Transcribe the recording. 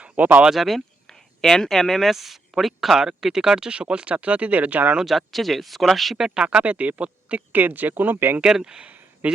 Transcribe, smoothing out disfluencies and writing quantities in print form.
ও পাওয়া যাবে। এনএমএমএস পরীক্ষার কৃতকার্য সকল ছাত্রছাত্রীদের জানানো যাচ্ছে যে স্কলারশিপের টাকা পেতে প্রত্যেককে যে কোনো ব্যাংকের।